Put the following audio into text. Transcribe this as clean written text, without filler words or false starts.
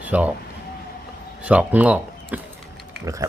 ศอกงอก นะครับ